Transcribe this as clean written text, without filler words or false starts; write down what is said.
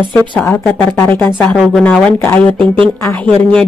Gosip soal ketertarikan Sahrul Gunawan ke Ayu Ting Ting akhirnya